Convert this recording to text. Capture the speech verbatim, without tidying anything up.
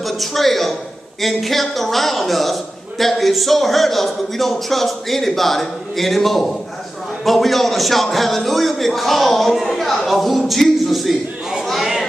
Betrayal encamped around us that it so hurt us that we don't trust anybody anymore. But we ought to shout hallelujah because of who Jesus is.